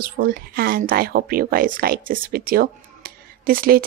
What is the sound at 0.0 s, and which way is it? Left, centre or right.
A woman's voice, right.